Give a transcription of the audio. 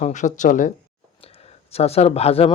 সংসার চলে। চাচার ভাজা।